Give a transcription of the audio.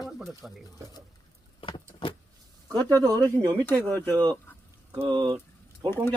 버렸다니요. 그때도 어르신 요 밑에 돌공장.